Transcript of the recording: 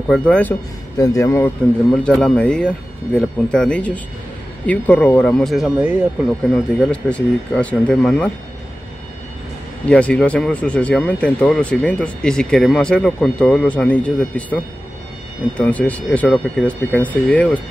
Acuerdo a eso, tendremos ya la medida de la punta de anillos y corroboramos esa medida con lo que nos diga la especificación del manual. Y así lo hacemos sucesivamente en todos los cilindros, y si queremos hacerlo con todos los anillos de pistón. Entonces eso es lo que quería explicar en este video.